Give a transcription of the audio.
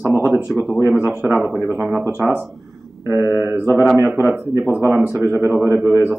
Samochody przygotowujemy zawsze rano, ponieważ mamy na to czas. Z rowerami akurat nie pozwalamy sobie, żeby rowery były.